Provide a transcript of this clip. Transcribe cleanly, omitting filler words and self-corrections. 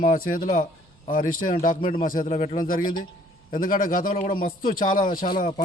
మా చేతిలో ఆ రిజిస్ట్రేషన్ డాక్యుమెంట్ మా చేతిలో పెట్టడం జరిగింది. ఎందుకంటే గతంలో కూడా మస్తు చాలా చాలా.